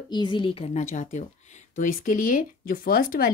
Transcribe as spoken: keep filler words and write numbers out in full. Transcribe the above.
Easily करना चाहते हो। तो इसके लिए जो फर्स्ट वाली।